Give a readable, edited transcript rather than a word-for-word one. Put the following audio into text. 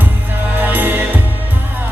ใจ